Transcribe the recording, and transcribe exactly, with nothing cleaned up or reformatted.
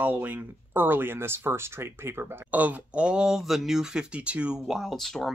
Following early in this first trade paperback. Of all the New fifty-two Wildstorm